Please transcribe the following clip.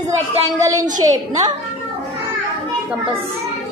Rectangle in shape, na? Compass.